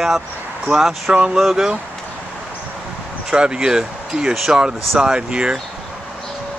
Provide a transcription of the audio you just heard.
Glastron logo. Try to get you a shot of the side here.